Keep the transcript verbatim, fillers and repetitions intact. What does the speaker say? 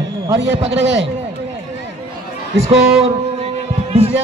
और ये पकड़े गए। स्कोर।